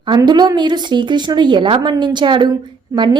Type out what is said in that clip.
అందులో మీరు శ్రీకృష్ణుడు ఎలా మన్నించాడు?